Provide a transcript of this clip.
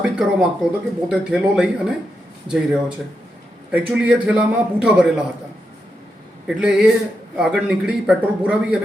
સાબિત કરવા માગતો હતો કે પોતે થેલો લઈ અને જઈ રહ્યો છે. એકચ્યુઅલી એ થેલામાં પૂઠા ભરેલા હતા, એટલે એ આગળ નીકળી પેટ્રોલ પુરાવી અને.